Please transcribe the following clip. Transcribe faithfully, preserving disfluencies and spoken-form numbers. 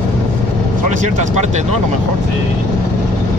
Solo en ciertas partes, ¿no? A lo mejor. Sí.